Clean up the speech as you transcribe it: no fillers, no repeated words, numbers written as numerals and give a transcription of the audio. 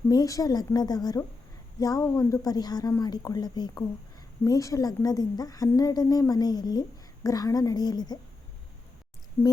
ಮೇಷ ಲಗ್ನದವರು ಯಾವ ಒಂದು ಪರಿಹಾರ ಮಾಡಿಕೊಳ್ಳಬೇಕು? ಮೇಷ ಲಗ್ನದಿಂದ 12ನೇ ಮನೆಯಲ್ಲಿ ಗ್ರಹಣ ನಡೆಯಲಿದೆ.